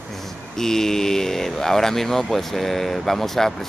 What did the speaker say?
Y ahora mismo pues vamos a presentar.